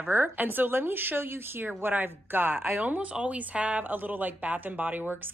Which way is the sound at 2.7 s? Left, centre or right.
Right.